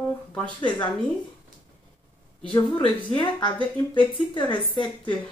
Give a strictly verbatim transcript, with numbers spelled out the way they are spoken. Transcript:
Bonjour les amis, je vous reviens avec une petite recette.